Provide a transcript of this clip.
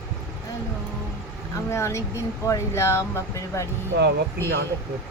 Hello, আমরা অনেকদিন পর এলাম বাপের বাড়ি। বাবা, কি নাটক।